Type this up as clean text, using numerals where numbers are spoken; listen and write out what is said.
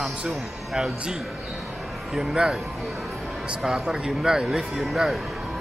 Samsung, LG, Hyundai, eskalator Hyundai, lift Hyundai.